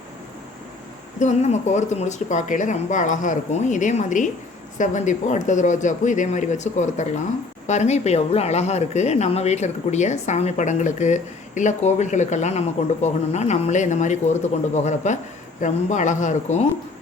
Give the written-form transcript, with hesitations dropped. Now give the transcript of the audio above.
இது வந்து நம்ம கோர்த்து முடிச்சுட்டு பார்க்கையில ரொம்ப அழகாக இருக்கும். இதே மாதிரி செவ்வந்தி பூ, அடுத்தது ரோஜா பூ, இதே மாதிரி வச்சு கோர்த்துடலாம். பாருங்கள், இப்போ எவ்வளோ அழகாக இருக்குது. நம்ம வீட்டில் இருக்கக்கூடிய சாமி படங்களுக்கு இல்லை கோவில்களுக்கெல்லாம் நம்ம கொண்டு போகணும்னா நம்மளே இந்த மாதிரி கோர்த்து கொண்டு போகிறப்ப ரொம்ப அழகாக இருக்கும்.